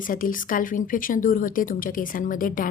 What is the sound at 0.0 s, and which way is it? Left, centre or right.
Speech, left.